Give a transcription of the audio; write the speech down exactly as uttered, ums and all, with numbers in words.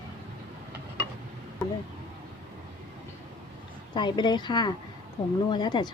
ใส่ไปเลยค่ะ ผงนัวแล้วแต่